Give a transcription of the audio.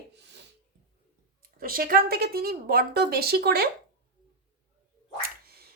তো সেখান থেকে তিনি বড্ড বেশি করে।